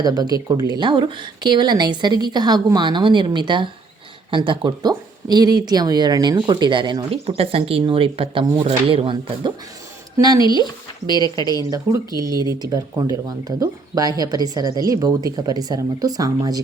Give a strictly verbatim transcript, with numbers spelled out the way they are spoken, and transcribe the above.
ಬಗ್ಗೆ ಕೊಡಲಿಲ್ಲ ಅವರು. ಕೇವಲ ನೈಸರ್ಗಿಕ ಹಾಗೂ ಮಾನವ ನಿರ್ಮಿತ ಅಂತ ಕೊಟ್ಟು ಈ ರೀತಿಯ ವಿವರಣೆಯನ್ನು ಕೊಟ್ಟಿದ್ದಾರೆ ನೋಡಿ, ಪುಟ ಸಂಖ್ಯೆ ಇನ್ನೂರ ಇಪ್ಪತ್ತ ಮೂರರಲ್ಲಿರುವಂಥದ್ದು. ನಾನಿಲ್ಲಿ ಬೇರೆ ಕಡೆಯಿಂದ ಹುಡುಕಿ ಇಲ್ಲಿ ಈ ರೀತಿ ಬರ್ಕೊಂಡಿರುವಂಥದ್ದು. ಬಾಹ್ಯ ಪರಿಸರದಲ್ಲಿ ಭೌತಿಕ ಪರಿಸರ ಮತ್ತು ಸಾಮಾಜಿಕ.